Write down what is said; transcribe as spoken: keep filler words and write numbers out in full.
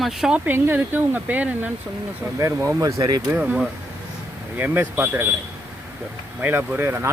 Shop எங்கே இருக்குது? உங்கள் பேர் என்னன்னு சொல்லுங்கள் சார். என் பேர் முகமது ஷரீஃபு, எம்எஸ் பாத்திர கடை, மயிலாப்பூர்.